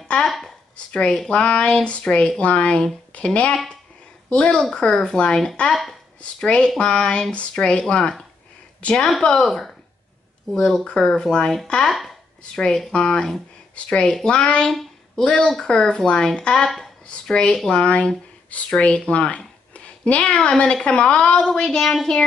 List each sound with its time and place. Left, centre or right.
0.3 s a sound: centre
0.9 s a woman's voice: centre
5.7 s speech: centre
6.4 s speech: centre
8.8 s speech: centre
11.9 s speech: centre
12.5 s speech: centre
16.6 s a woman's voice: centre
17.1 s speech: centre